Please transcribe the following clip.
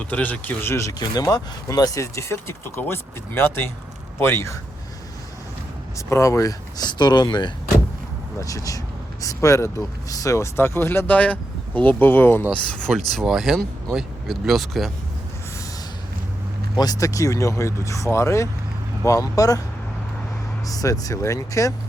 Тут рижиків, жижиків нема. У нас є дефектик, тільки ось підм'ятий поріг з правої сторони. Значить, спереду все ось так виглядає. Лобове у нас Volkswagen. Ой, відбльоскує. Ось такі в нього йдуть фари, бампер. Все ціленьке.